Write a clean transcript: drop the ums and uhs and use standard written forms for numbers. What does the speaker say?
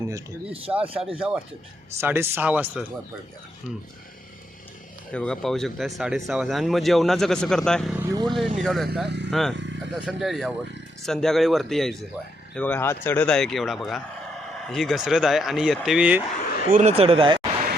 तरी 6, 6:30 वाजतात. 6:30 वाजता. होय, परत यायला. हे बघा, पाहू शकताय, 6:30 वाजता. आणि मग जेवणाचं कसं करताय? जेवून निघालो आता. आता संध्याकाळी यावर. संध्याकाळी वरती यायचं. होय. हे बघा, हा चढत आहे केवढा बघा, ही घसरत आहे आणि येतेवी पूर्ण चढत आहे.